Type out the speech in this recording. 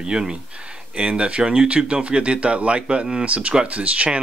You and me. And if you're on YouTube, don't forget to hit that like button, subscribe to this channel.